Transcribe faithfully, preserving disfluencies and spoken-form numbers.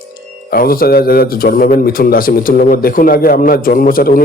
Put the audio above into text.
আর যারা জন্মাবেন মিথুন রাশি, মিথুন লগ্ন, দেখুন আগে আপনার জন্মচাট অনুযায়ী।